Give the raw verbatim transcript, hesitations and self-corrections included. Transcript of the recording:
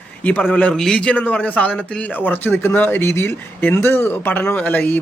ഈ പറഞ്ഞ പോലെ റിലീജിയൻ എന്ന് പറഞ്ഞ സാധനത്തിൽ ഉറച്ചു നിൽക്കുന്ന രീതിയിൽ എന്ത് പഠനം അല്ല ഈ.